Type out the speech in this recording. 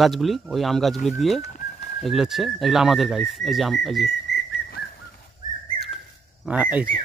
গাছগুলি, ওই আম গাছগুলি দিয়ে এগুলো হচ্ছে, এগুলো আমাদের গাছ। এই যে আম, এই যে, এই যে।